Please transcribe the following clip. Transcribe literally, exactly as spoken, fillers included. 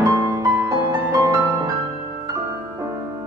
(no speech)